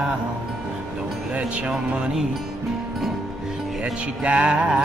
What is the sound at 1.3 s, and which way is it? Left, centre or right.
Music, right.